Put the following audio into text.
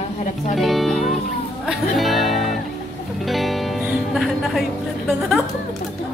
Harap sa amin. Na-high blood na nga.